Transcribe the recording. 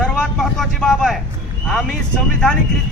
सर्वात महत्वाची बाब आहे, आम्ही संविधानिकरित्या.